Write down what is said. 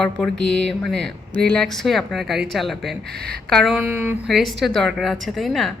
পরপর গিয়ে মানে রিল্যাক্স হয়ে আপনারা গাড়ি চালাবেন, কারণ রেস্টের দরকার আছে, তাই না?